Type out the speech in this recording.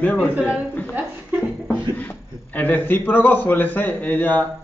Porque Eso era de tu clase. El recíproco suele ser ella.